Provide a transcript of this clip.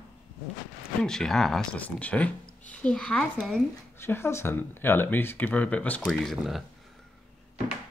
I think she has, hasn't she? She hasn't. She hasn't. Yeah, let me give her a bit of a squeeze in there.